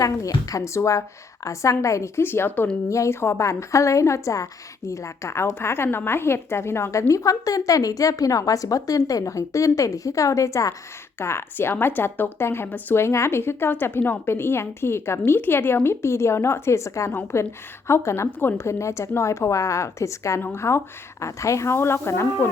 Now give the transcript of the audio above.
สั่งนี่คันสิว่าสั่งได้นี่คือสิเอาต้นใหญ่ท่อบ้านมาเลยเนาะจ้านี่ล่ะก็เอาพากันเอามาเฮ็ดจ้าพี่น้องก็มีความตื่นเต้นอีกจ้าพี่น้องว่าสิบ่ตื่นเต้นดอกแฮ่งตื่นเต้นอีกคือเก่าเด้จ้าก็สิเอามาจัดตกแต่งให้มันสวยงามอีกคือเก่าจ้าพี่น้องเป็นอีหยังที่ก็มีเที่ยเดียวมีปีเดียวเนาะเทศกาลของเพิ่นเฮาก็นำก้นเพิ่นแหน่จักหน่อยเพราะว่าเทศกาลของเฮาไทยเฮาเราก็นำก้น